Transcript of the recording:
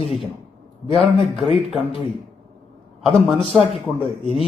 We are in a great country. അത് മനസ്സിലാക്കിക്കൊണ്ട് ഇനി.